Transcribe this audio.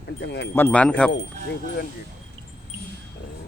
มันจังงั้น มันมันครับ โอ้เพื่อนอีก